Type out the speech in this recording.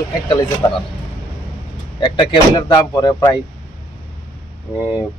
কাটতে লেগেছে তারা। একটা কেবলের দাম পড়ে প্রায়।